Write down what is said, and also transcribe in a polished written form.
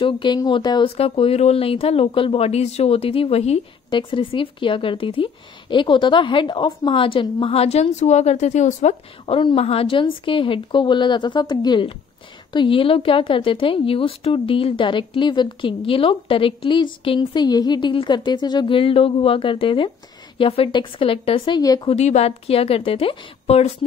जो किंग होता है उसका कोई रोल नहीं था, लोकल बॉडीज जो होती थी वही टैक्स रिसीव किया करती थी। एक होता था हेड ऑफ महाजन, महाजन्स हुआ करते थे उस वक्त, और उन महाजन्स के हेड को बोला जाता था the guild. तो ये लोग क्या करते थे, use to deal directly with king, ये लोग डायरेक्टली किंग से यही डील करते थे जो गिल्ड लोग हुआ करते थे, या फिर टैक्स कलेक्टर से ये खुद ही बात किया करते थे। पर्सनल।